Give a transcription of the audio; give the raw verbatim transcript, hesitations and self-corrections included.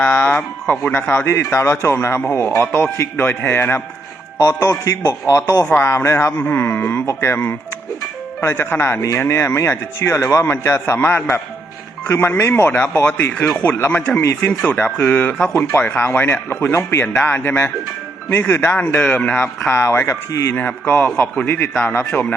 ครับขอบคุณนะครับที่ติดตามรับชมนะครับโอ้โห auto click โดยแท้นะครับ auto click บวก auto farm ด้วยนะครับอื้อหือโปรแกรม อะไรจะขนาดนี้เนี่ยไม่อยากจะเชื่อเลยว่ามันจะสามารถแบบ คือมันไม่หมดอะครับปกติคือขุดแล้วมันจะมีสิ้นสุดอะครับคือถ้าคุณปล่อยค้างไว้เนี่ยแล้วคุณต้องเปลี่ยนด้านใช่ไหม นี่คือด้านเดิมนะครับ คาไว้กับที่นะครับ ก็ขอบคุณที่ติดตามรับชมนะ